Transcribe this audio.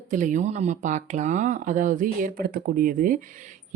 நம்ம பார்க்கலாம். அதாவது ஏற்படுத்தக்கூடியது.